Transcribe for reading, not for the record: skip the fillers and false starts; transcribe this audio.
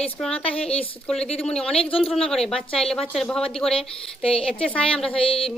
School না তাহে এই স্কুলের দিদিমণি অনেক যন্ত্রণা করে, বাচ্চা এলে বাচ্চার বহাবাদি করে। তো এতে চাই আমরা এই।